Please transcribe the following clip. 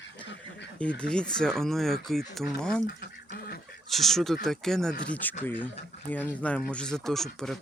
І дивіться, воно який туман. Чи що тут таке над річкою? Я не знаю, може, за те, що.